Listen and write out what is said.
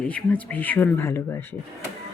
ইলিশ মাছ ভীষণ ভালোবাসে।